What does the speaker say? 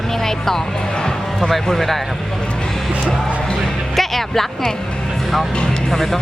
ยังไงต่อ ทำไมพูดไม่ได้ครับ ก็แอบรักไง เอ้าทำไมต้อง